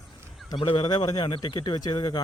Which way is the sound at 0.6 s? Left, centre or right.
Left.